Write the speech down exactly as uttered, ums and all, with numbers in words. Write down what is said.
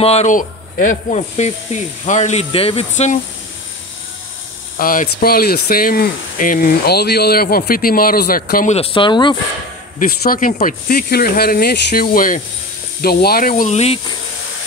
Model F one fifty Harley Davidson. Uh, it's probably the same in all the other F one fifty models that come with a sunroof. This truck in particular had an issue where the water will leak.